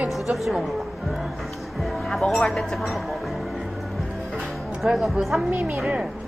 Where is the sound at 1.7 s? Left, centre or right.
Centre.